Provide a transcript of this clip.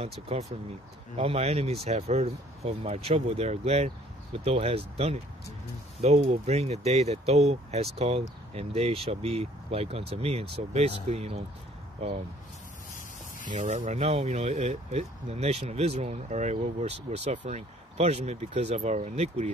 To comfort me. All my enemies have heard of my trouble. They are glad, but thou hast done it. Thou will bring the day that thou hast called, and they shall be like unto me. And so basically, you know, right now, you know, the nation of Israel, all right, we're suffering punishment because of our iniquity.